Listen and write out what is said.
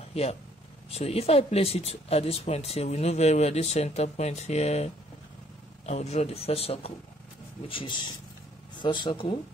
Yeah. So if I place it at this point here, we know very well this center point here, I will draw the first circle, which is first circle.